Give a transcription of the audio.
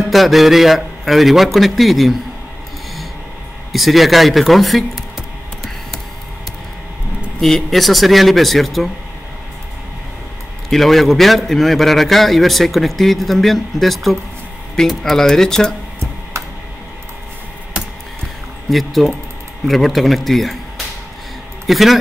Esta debería averiguar connectivity. Y sería acá ipconfig. Y esa sería el IP, ¿cierto? Y la voy a copiar y me voy a parar acá y ver si hay connectivity también. Desktop, ping a la derecha. Y esto reporta conectividad. Y final.